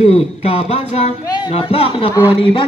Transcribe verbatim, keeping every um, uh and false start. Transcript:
Cabanza. Na block, nakuha ni Ivan.